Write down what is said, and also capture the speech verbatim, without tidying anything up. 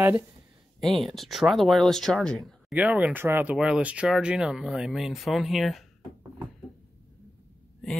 And try the wireless charging. Here we go. We're gonna try out the wireless charging on my main phone here.